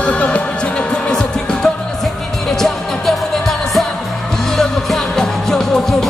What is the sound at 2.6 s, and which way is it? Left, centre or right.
Music, centre.